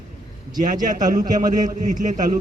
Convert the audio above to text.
ज्या ज्या तालुक्यामध्ये तिथले तालुक्या.